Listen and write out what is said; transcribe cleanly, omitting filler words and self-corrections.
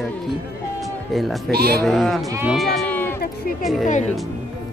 Aquí en la feria de Iscos, ¿no?